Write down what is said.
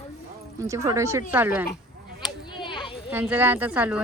यांचे फोटोशूट चालू आहे. यांचं काय आता चालू आहे.